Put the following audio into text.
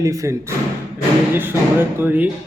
Elephant, এটা নিজস্ব আমাদের তৈরি।